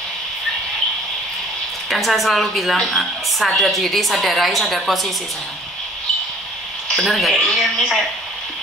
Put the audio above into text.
Kan saya selalu bilang sadar diri, sadar rai, sadar posisi saya. Bener nggak? Ya, iya, Miss.